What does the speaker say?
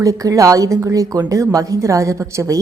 குழுக்கள் ஆயுதங்களை கொண்டு மஹிந்த ராஜபக்சவை